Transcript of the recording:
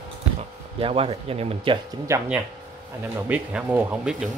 Đó, giá quá rẻ cho anh em mình chơi 900 nha. Anh em nào biết thì hãy mua, không biết đừng.